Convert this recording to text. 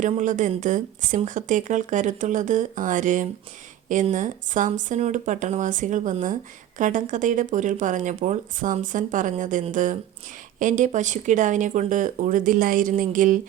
ദൂരമുള്ളതെന്ത്? സിംഹത്തേക്കാൾ കരുത്തുള്ളത് ആര്? എന്ന് സാംസനോട് പട്ടണവാസികൾ വന്ന് കടങ്കഥയുടെ പൊരുൾ പറഞ്ഞപ്പോൾ സാംസൺ പറഞ്ഞതെന്ത്? എന്റെ പശുക്കിടാവിനെ കൊണ്ട് ഉഴുതില്ലായിരുന്നെങ്കിൽ.